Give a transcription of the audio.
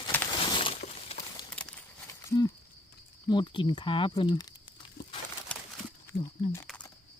หมดกินขาเพิ่น ดอกหนึ่ง